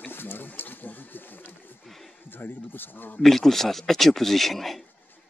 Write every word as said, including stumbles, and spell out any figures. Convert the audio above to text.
बिल्कुल साथ अच्छे पोजीशन में।